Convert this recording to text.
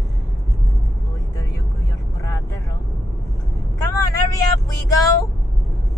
Uy, there you go, your brother, oh. Come on, hurry up, we go.